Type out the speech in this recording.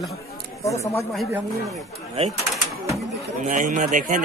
तो समझ में ही भी हम नहीं है। नहीं, मैं देखे।